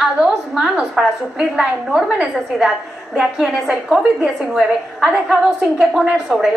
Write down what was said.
A dos manos para suplir la enorme necesidad de a quienes el COVID-19 ha dejado sin qué poner sobre